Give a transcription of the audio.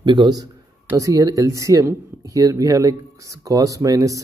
Because now see here LCM, here we have like cos minus